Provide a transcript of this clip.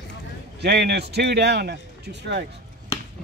Jay, and there's two down, two strikes.